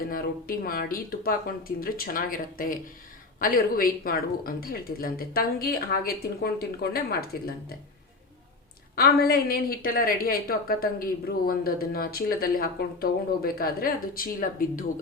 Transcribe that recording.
ಅದನ್ನು ರೊಟ್ಟಿ ಮಾಡಿ ತುಪ್ಪ ಹಾಕೊಂಡು ತಿಂದರೆ ಚೆನ್ನಾಗಿರತ್ತೆ, ಅಲ್ಲಿವರೆಗೂ ವೆಯ್ಟ್ ಮಾಡು ಅಂತ ಹೇಳ್ತಿದ್ಲಂತೆ. ತಂಗಿ ಹಾಗೆ ತಿನ್ಕೊಂಡು ತಿನ್ಕೊಂಡೇ ಮಾಡ್ತಿದ್ಲಂತೆ. ಆಮೇಲೆ ಇನ್ನೇನು ಹಿಟ್ಟೆಲ್ಲ ರೆಡಿ ಆಯಿತು. ಅಕ್ಕ ತಂಗಿ ಇಬ್ಬರು ಒಂದು ಅದನ್ನು ಚೀಲದಲ್ಲಿ ಹಾಕೊಂಡು ತೊಗೊಂಡು ಹೋಗ್ಬೇಕಾದ್ರೆ ಅದು ಚೀಲ ಬಿದ್ದು.